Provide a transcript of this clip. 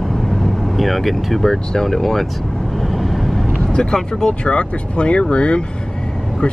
You know, getting two birds stoned at once. It's a comfortable truck. There's plenty of room. Of course,